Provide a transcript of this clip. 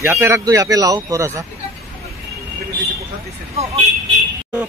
यहाँ पे रख दो, यहाँ पे लाओ थोड़ा सा।